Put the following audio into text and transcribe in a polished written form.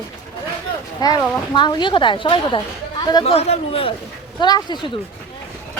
হ্যাঁ বাবা, মা ইয়ে কোথায়, সবাই কোথায়? তোরা আসছিস শুধু।